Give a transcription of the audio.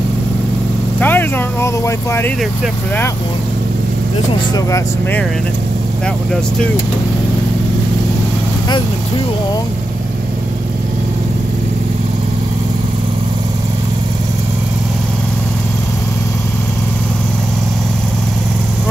Tires aren't all the way flat either, except for that one. This one's still got some air in it. That one does too. Hasn't been too long.